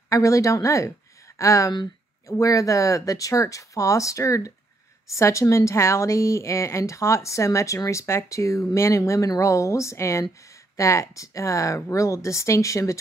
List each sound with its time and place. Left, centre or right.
0.1 s a woman's voice: left